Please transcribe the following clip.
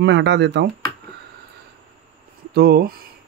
मैं हटा देता हूँ। तो।